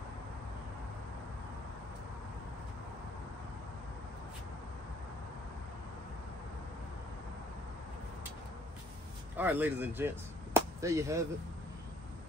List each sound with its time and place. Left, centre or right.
9.4 s speech: centre